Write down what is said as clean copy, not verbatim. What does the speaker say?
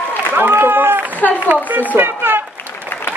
On commence très fort ce soir.